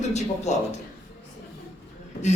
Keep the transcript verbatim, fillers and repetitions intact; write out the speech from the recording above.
Будемо типу плавати. І